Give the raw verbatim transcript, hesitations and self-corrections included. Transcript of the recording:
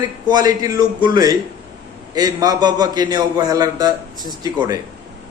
কোয়ালিটির লোকগুলোই এই মা বাবাকে নিয়ে অবহেলাটা সৃষ্টি করে।